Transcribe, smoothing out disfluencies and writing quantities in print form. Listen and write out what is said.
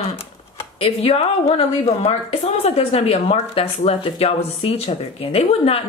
If y'all want to leave a mark, it's almost like there's going to be a mark that's left if y'all was to see each other again. They would not